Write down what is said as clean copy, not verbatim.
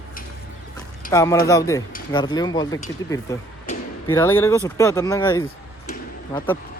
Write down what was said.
कामाला जाऊ दे, घरातले येऊन बोलतो किती फिरतं. फिरायला गेलं का सुट्ट्या होतात ना काही. आता.